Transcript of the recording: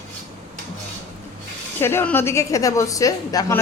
ছেলে অন্যদিকে খেতে বসছে, দেখানো।